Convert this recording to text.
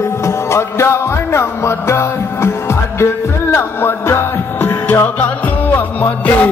Ọ̀dọ́ wine ọmọdé, I dey feel ọmọdé, your kandu ọmọdé.